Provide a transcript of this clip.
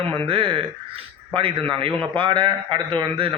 வந்து பாடிட்டு இருந்தாங்க. இவங்க பாட அடுத்து வந்து.